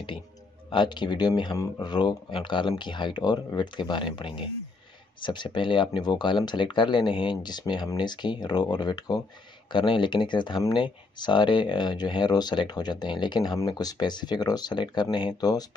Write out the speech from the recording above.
आज की वीडियो में हम रो और कॉलम की हाइट और विड्थ के बारे में पढ़ेंगे। सबसे पहले आपने वो कॉलम सेलेक्ट कर लेने हैं जिसमें हमने इसकी रो और विड्थ को करना है, लेकिन इसके साथ हमने सारे जो है रो सेलेक्ट हो जाते हैं, लेकिन हमने कुछ स्पेसिफिक रो सेलेक्ट करने हैं। तो।